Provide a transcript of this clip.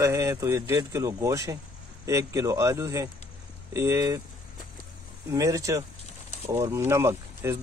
रहे हैं तो ये 1.5 किलो गोश्त है, 1 किलो आलू है, ये मिर्च और नमक। इस।